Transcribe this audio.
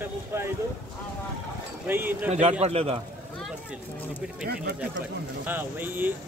35, 1000. జాట్పట్లేదా? 1000.